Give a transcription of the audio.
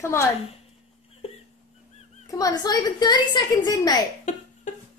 Come on. Come on, it's not even 30 seconds in, mate.